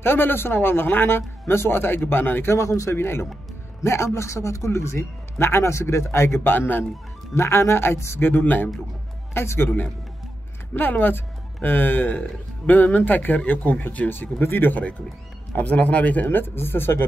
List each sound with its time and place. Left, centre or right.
0.0 s a man's voice: left
7.3 s a man's voice: left
8.3 s a man's voice: left